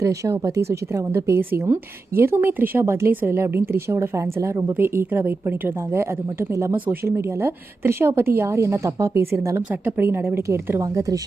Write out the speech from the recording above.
த்ரிஷாவை பற்றி சுசித்ரா வந்து பேசியும் எதுவுமே த்ரிஷா பதிலே சொல்லலை அப்படின்னு த்ரிஷாவோட ஃபேன்ஸ் எல்லாம் ரொம்பவே ஈக்கராக வெயிட் பண்ணிட்டு இருந்தாங்க. அது மட்டும் இல்லாமல் சோஷியல் மீடியாவில் த்ரிஷாவை பற்றி யார் என்ன தப்பாக பேசியிருந்தாலும் சட்டப்படி நடவடிக்கை எடுத்துருவாங்க த்ரிஷா.